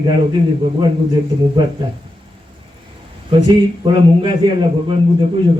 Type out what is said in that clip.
ગાળો દીધી. ભગવાન બુદ્ધ એકદમ ઊભા જ હતા. પછી ઓલા મૂંગા થયા એટલે ભગવાન બુદ્ધે પૂછ્યું.